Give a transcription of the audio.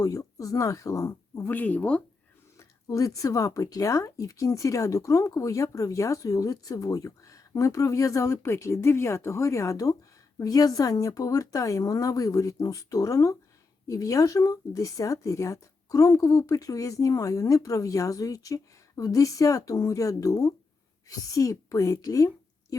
З нахилом вліво, лицева петля, і в кінці ряду кромкову я пров'язую лицевою. Ми пров'язали петлі 9 ряду, в'язання повертаємо на виворітну сторону і в'яжемо 10 ряд. Кромкову петлю я знімаю, не пров'язуючи, в 10 ряду всі петлі і